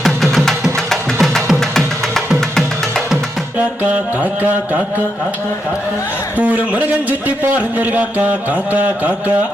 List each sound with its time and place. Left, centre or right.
0.0 s music: centre
3.8 s music: right
6.3 s music: right